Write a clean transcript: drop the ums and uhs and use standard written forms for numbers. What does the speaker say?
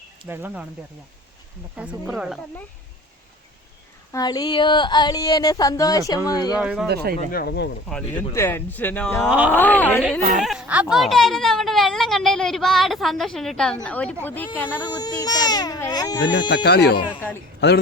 വെള്ളം കാണുമ്പോ അറിയാം. സൂപ്പർ വെള്ളം. അളിയോ അളിയനെ സന്തോഷമായോ? സന്തോഷായില്ലേ? അപ്പോ നമ്മുടെ വെള്ളം കണ്ടതിൽ ഒരുപാട് സന്തോഷം കേട്ടോ. ഒരു പുതിയ കിണർ കുത്തിയിട്ട് അതിൽ നിന്ന് വെള്ളം. ഇതന്നെ തക്കാളിയോ? അതെവിടെ?